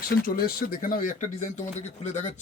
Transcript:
চলে এসছে, দেখে নাও। এই একটা ডিজাইন তোমাদেরকে খুলে দেখাচ্ছি।